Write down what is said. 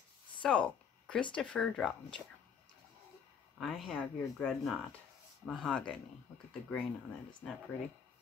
So, Christopher Drollinger, I have your Dreadnought mahogany. Look at the grain on that. Isn't that pretty?